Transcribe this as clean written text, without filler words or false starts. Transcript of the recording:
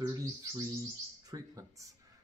33 treatments.